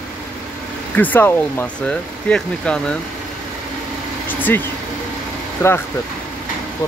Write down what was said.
Qısa olması, texnikanın kiçik traktor.